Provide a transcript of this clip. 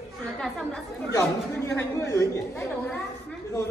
Cả xong đã. Nhầm cứ như 20 rồi nhỉ? Đấy, đổ ra.